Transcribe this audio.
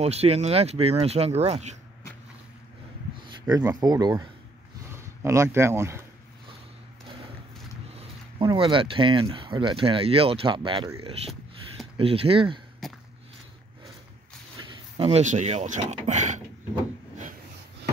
We'll see you in the next Beamer and Son Garage. There's my four-door. I like that one. Wonder where that tan, or that yellow top battery is. Is it here? I'm missing a yellow top.